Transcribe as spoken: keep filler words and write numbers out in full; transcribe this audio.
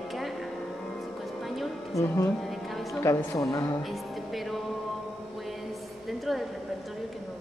A un músico español, que es Ujú. Antonio de Cabezón. Cabezón, ajá. Este, pero pues dentro del repertorio que nos